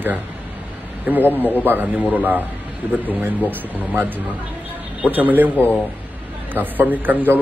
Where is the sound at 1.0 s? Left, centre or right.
Right.